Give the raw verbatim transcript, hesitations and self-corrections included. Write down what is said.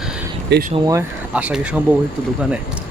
এই সময় আসা কি সম্ভব হইতো দোকানে?